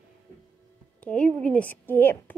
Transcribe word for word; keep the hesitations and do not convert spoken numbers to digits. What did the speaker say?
Okay, we're gonna skip.